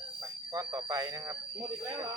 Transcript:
ไปก้อนต่อไปนะครับ หมดอีกแล้วเหรอ